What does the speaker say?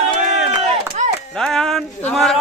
রায়হান তোমার।